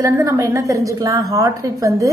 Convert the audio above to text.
இதுல இருந்து நம்ம என்ன தெரிஞ்சுக்கலாம்? ஹார்ட் ரீஃப் வந்து